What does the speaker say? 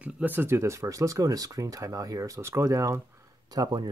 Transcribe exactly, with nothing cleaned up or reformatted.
Let's just do this first. Let's go into screen timeout here. So scroll down, tap on your